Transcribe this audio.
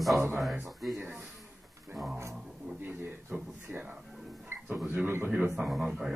歌はない。そう、 DJ だけ。あ DJ ちょっと好きだから。ちょっと自分とヒロシさんがなんか。